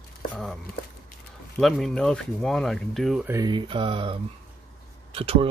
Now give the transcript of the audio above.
Let me know if you want. I can do a tutorial.